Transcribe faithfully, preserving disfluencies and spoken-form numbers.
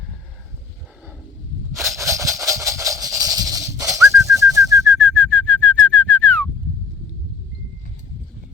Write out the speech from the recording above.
(no speech)